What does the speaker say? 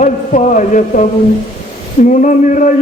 പായസവും നുണ നിറ.